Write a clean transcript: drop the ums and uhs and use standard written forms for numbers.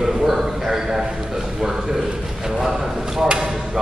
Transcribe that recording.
Go to work, we carry bags with us to work too. And a lot of times it's hard to just drop.